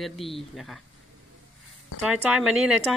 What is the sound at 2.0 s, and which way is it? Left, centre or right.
Speech, centre.